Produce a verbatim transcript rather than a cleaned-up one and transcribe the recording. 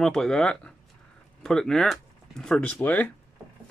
Up like that. Put it in there for display.